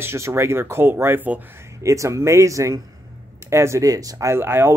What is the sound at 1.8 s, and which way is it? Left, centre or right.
Speech, right.